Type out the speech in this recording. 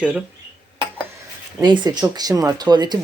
Neyse, çok işim var. Tuvaleti.